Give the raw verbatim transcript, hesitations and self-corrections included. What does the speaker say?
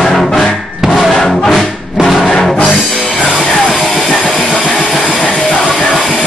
(no speech)